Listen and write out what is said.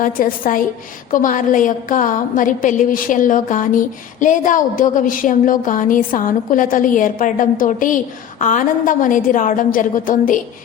చేస్తాయి. కుమారుల యొక్క మరి పెళ్లి విషయంలో కానీ లేదా ఉద్యోగ విషయంలో కానీ సానుకూలతలు ఏర్పడడంతో ఆనందం అనేది రావడం జరుగుతుంది.